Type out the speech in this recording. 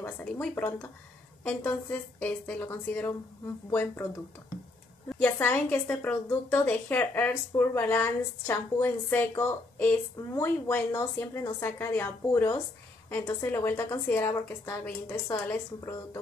Va a salir muy pronto. Entonces, lo considero un buen producto. Ya saben que este producto de Hair Earth Pure Balance Shampoo en seco es muy bueno, siempre nos saca de apuros. Entonces lo he vuelto a considerar porque está a 20 soles, un producto.